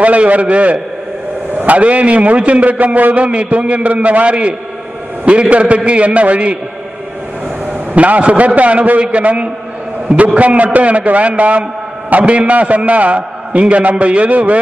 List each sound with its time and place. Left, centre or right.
0.0 s a man's voice: right
7.9 s a man's voice: right